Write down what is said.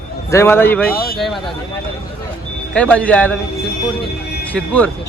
જય માતાજી ભાઈ. જય માતાજી. કઈ બાજુથી આવ્યા તમે? સિદ્ધપુર. સિદ્ધપુર.